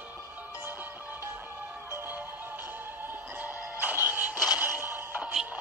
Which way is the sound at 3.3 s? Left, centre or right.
Right.